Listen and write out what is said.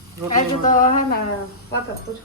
આજે તો હે ને વાત જ પૂછો.